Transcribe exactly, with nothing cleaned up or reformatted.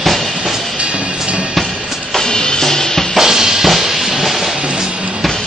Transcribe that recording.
(no speech)